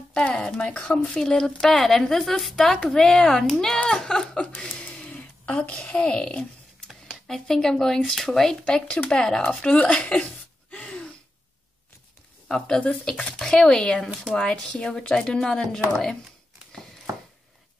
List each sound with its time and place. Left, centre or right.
0.2 s a woman's voice: left
7.2 s a woman's voice: centre
8.6 s a woman's voice: centre
10.7 s a sound: left
12.4 s a woman's voice: centre